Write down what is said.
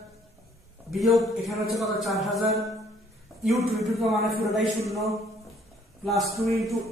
বিয়োগ এখানে হচ্ছে কত? 4000 U2, U2 তো মানে পুরোটাই শূন্য, প্লাস 2 ইন্টু।